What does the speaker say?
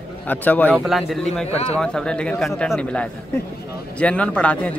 अच्छा भाई। ऑफलाइन दिल्ली में भी पढ़ चुका हूँ सब, लेकिन कंटेंट नहीं मिला है सर। जेन्युइन पढ़ाते हैं।